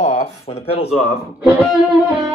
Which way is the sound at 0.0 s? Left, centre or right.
Left.